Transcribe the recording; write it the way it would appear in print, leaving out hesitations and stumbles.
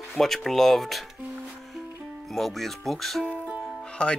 Much beloved Moebius books. Hi.